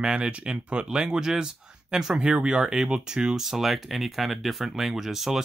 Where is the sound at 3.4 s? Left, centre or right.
Centre.